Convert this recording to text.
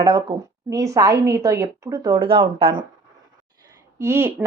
నడవకు. నీ సాయి నీతో ఎప్పుడు తోడుగా ఉంటాను. ఈ.